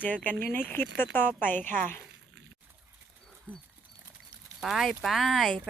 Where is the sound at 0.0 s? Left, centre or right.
Left.